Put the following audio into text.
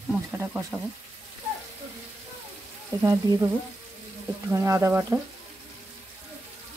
মশলাটা কষাবো। এখানে দিয়ে দেবো একটুখানি আদা বাটা।